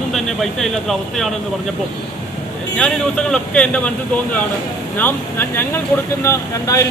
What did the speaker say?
തന്നെ പൈസ ഇല്ലാത്ത അവസ്ഥയാണെന്ന് പറഞ്ഞപ്പോൾ ഞാൻ ഈ ദിവസങ്ങളിലൊക്കെ എന്റെ മനസ്സിൽ തോന്നുന്നതാണ്, ഞങ്ങൾ കൊടുക്കുന്ന 2000.